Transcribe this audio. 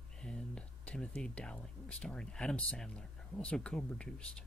and Timothy Dowling, starring Adam Sandler, who also co-produced.